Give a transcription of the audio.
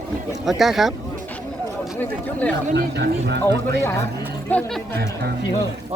ออก้าครับ เอาก็ได้ฮะ